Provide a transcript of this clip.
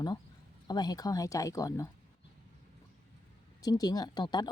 เนาะเอาไว้ให้เขาหายใจก่อนเนาะ จริงๆอ่ะต้องตัด